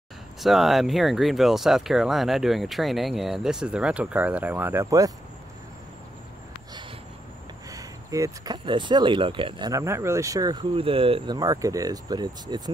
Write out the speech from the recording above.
So I'm here in Greenville, South Carolina doing a training, and this is the rental car that I wound up with. It's kind of silly looking, and I'm not really sure who the market is, but it's